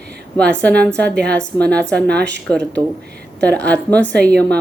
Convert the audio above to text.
वासनांचा ध्यास मनाचा नाश करतो, तर आत्मसंयमा.